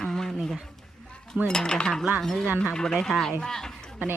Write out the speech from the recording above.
มื้อนี้ก็ มื้อนั้นก็หับล้างคือกัน หากบ่ได้ถ่าย พะแน